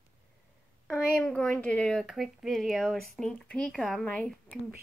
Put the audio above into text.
I am going to do a quick video, a sneak peek on my computer.